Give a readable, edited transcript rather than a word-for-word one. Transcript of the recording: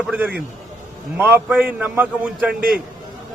జరిగింది. మాపై నమ్మకం ఉంచండి.